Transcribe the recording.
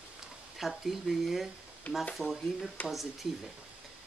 تبدیل به یه مفاهیم positive ه.